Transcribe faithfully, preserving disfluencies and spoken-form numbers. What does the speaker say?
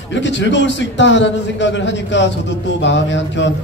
이렇게 즐거울 수 있다라는 생각을 하니까 저도 또 마음의 한켠.